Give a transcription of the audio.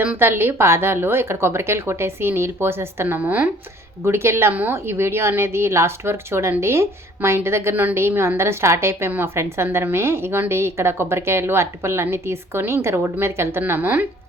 తల్లి పాదాలు ఇక్కడ కొబ్బరికాయలు కొట్టేసి నీళ్ళు పోసేస్తున్నాము. గుడికి వెళ్ళాము. ఈ వీడియో అనేది లాస్ట్ వరకు చూడండి. మా ఇంటి దగ్గర నుండి మేము అందరం స్టార్ట్ అయిపోయాము, మా ఫ్రెండ్స్ అందరమే. ఇగోండి ఇక్కడ కొబ్బరికాయలు అరటిపళ్ళు అన్నీ తీసుకొని ఇంకా రోడ్డు మీదకి వెళ్తున్నాము.